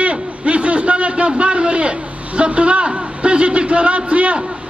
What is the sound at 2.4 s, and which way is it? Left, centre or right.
A man's voice, right.